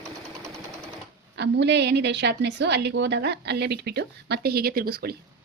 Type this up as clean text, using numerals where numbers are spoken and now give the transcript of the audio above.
ಆ ಮೂಲೆ ಏನಿದೆ ಶಾರ್ಪ್ನೆಸ್ಸು, ಅಲ್ಲಿಗೆ ಹೋದಾಗ ಅಲ್ಲೇ ಬಿಟ್ಬಿಟ್ಟು ಮತ್ತೆ ಹೀಗೆ ತಿರುಗಿಸ್ಕೊಳ್ಳಿ.